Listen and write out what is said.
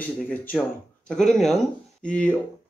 되겠죠. 자, 그러면 이